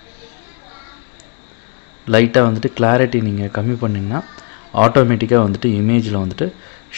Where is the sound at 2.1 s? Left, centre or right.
Right.